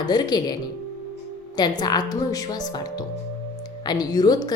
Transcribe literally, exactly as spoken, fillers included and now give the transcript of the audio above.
आदर केल्याने त्यांचा आत्मविश्वास वाढतो आणि विरोध.